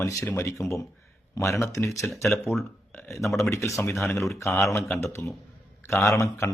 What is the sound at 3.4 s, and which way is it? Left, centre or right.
Speech, left.